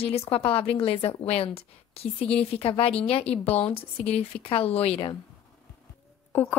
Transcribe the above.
Com a palavra inglesa wand, que significa varinha, e blonde significa loira. O